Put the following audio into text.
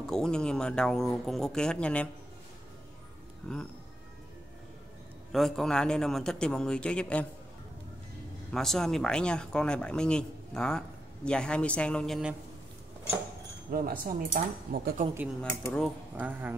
Cũ nhưng mà đầu cũng ok hết nha anh em. Rồi con nào anh em nào mình thích thì mọi người chơi giúp em. Mã số 27 nha, con này 70.000. Đó, dài 20 cm luôn nha anh em. Rồi mã số 28, một cái con kìm Pro hàng.